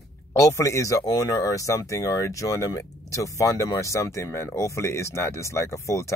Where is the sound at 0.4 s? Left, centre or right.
Left.